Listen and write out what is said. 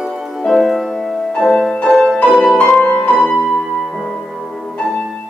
(no speech)